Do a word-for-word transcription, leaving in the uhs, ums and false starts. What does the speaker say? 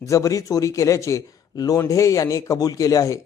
जबरी चोरी केल्याचे लोंढे याने कबूल केले आहे.